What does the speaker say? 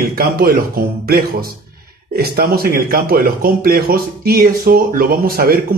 El campo de los complejos. Estamos en el campo de los complejos y eso lo vamos a ver como